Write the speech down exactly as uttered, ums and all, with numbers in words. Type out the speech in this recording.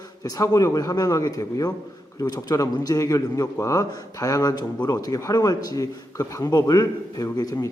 사고력을 함양하게 되고요. 그리고 적절한 문제 해결 능력과 다양한 정보를 어떻게 활용할지 그 방법을 배우게 됩니다.